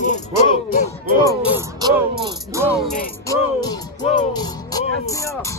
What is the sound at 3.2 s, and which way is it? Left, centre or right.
Music, centre.